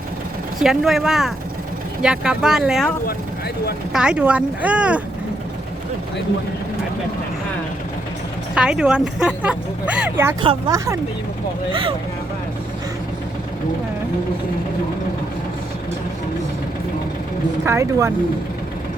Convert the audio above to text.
เขียนด้วยว่า อยากกลับบ้านแล้ว ด่วนขายด่วน ขายด่วน เออ ขายด่วนขาย850,000 ขายด่วน อยากกลับบ้าน ตีผมบอกเลยสวยงามมาก เออขายด่วน